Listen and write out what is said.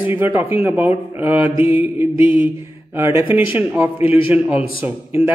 We were talking about the definition of elusion also. In